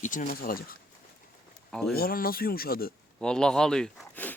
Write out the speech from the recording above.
İçine nasıl alacak? Alıyor. Oha lan nasıl yumuşadı? Vallahi alıyor.